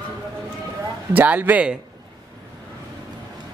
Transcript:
जाल पे।